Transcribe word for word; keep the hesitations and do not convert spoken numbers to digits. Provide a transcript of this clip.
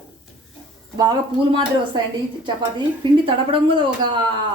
బాగా పూలు మాదిరి వస్తాయండి చపాతీ. పిండి తడపడం కూడా ఒక.